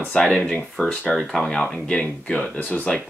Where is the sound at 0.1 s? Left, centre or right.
Centre.